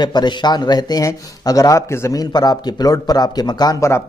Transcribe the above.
परेशान रहते हैं। अगर आपकी ज़मीन पर, आपके प्लॉट पर, आपके मकान पर, आप।